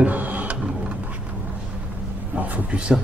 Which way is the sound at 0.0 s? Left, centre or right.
Right.